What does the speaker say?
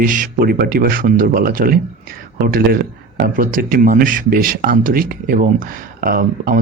বেশ পরিপাটি বা সুন্দর বলা চলে। হোটেলের প্রত্যেকটি মানুষ বেশ আন্তরিক এবং।